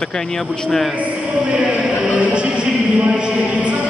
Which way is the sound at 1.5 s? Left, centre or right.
Right.